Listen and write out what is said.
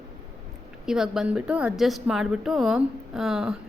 ಇವಾಗ ಬಂದುಬಿಟ್ಟು ಅಡ್ಜಸ್ಟ್ ಮಾಡಿಬಿಟ್ಟು.